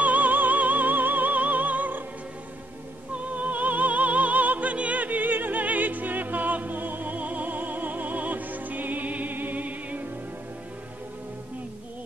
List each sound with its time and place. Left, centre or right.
0.0 s music: right
3.3 s music: right